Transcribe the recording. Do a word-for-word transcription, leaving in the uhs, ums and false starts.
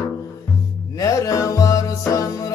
Nere varsan.